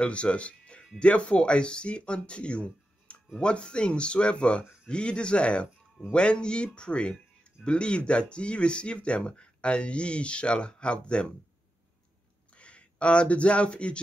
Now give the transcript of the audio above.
Tells us, "Therefore I say unto you, what things soever ye desire, when ye pray, believe that ye receive them, and ye shall have them." The desire of